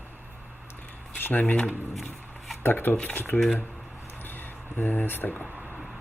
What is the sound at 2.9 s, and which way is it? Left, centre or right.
Speech, left.